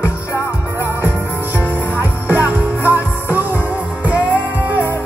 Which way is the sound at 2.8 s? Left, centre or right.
Left.